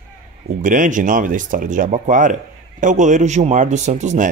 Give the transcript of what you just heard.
O grande nome da história do Jabaquara é o goleiro Gilmar dos Santos Neves.